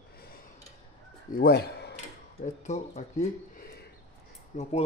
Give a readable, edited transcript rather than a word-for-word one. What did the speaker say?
Y bueno, esto aquí lo puedo.